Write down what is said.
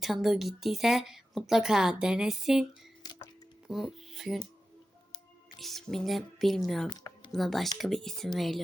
Tanıdığı gittiyse mutlaka denesin. Bu suyun ismini bilmiyorum. Buna başka bir isim veriliyor.